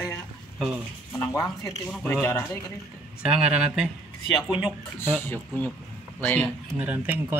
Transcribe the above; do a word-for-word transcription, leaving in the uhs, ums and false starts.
Oh. Menang wangsit teh urang kudu jarah deui ka ditu. Saha ngaranna teh? Sia kunyuk. Sia kunyuk. Lain. Ngaran teh engko.